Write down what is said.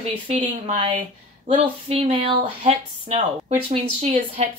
Be feeding my little female het snow, which means she is het.